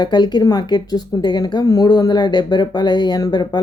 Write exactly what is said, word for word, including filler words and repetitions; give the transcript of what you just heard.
Kalikiri market చూసుకుంటే కనుక మూడు వందల డెబ్బై రూపాయల ఎనభై రూపాయలు.